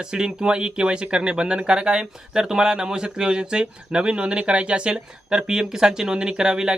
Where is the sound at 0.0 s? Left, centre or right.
Centre.